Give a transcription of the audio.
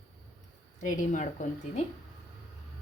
Ready ಮಾಡ್ಕೊತೀನಿ.